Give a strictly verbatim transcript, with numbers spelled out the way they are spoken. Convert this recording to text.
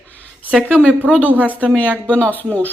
Сякими продовгастими, якби нос.